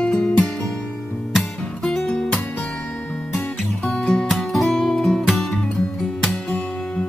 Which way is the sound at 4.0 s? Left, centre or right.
Left.